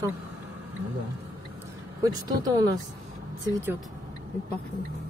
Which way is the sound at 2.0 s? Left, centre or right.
Centre.